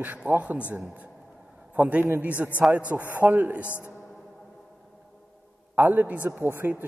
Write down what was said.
Gesprochen sind, von denen diese Zeit so voll ist. Alle diese prophetischen